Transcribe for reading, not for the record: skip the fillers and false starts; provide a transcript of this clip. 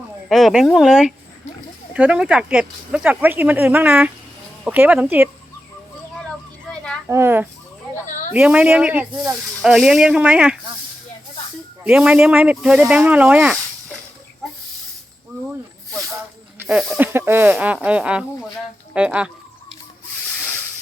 เออแบงค์ม่วงเลย เธอต้องรู้จักเก็บรู้จักไว้กินมันอื่นบ้างนะ โอเคป่ะสมจิต ซื้อให้เรากินด้วยนะ เออ เลี้ยงไหมเลี้ยง เออเลี้ยงเลี้ยงทำไมฮะเลี้ยงไหมเลี้ยงไหมเธอได้แบงค์500อ่ะ กูรู้อยู่กูปวดเปล่า เออเอออ่ะเอออ่ะ กูหมดนะ เอออ่ะ